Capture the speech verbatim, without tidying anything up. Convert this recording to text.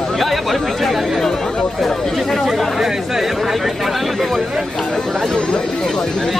या या.